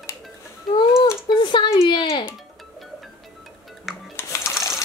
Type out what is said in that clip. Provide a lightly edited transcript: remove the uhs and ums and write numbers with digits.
哦，那是鲨鱼耶！